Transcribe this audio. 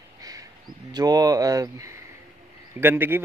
जो गंदगी।